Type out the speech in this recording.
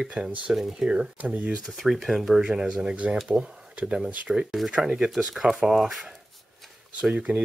Pin sitting here. Let me use the 3-pin version as an example to demonstrate. You're trying to get this cuff off so you can